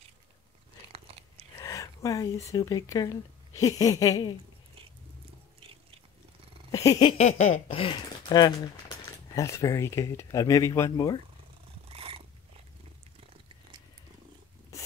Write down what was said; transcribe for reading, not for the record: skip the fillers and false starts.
Why are you so big, girl? That's very good. And maybe one more.